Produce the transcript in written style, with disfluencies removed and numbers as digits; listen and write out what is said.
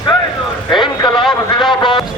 ইনকলাব জিন্দাবাদ।